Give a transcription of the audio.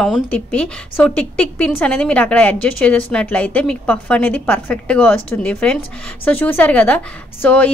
Round తిప్పి so tick tick pins అనేది మీరు అక్కడ అడ్జస్ట్ చేసేసినట్లయితే మీకు పఫ్ అనేది పర్ఫెక్ట్గా వస్తుంది ఫ్రెండ్స్. సో చూసారు కదా, సో.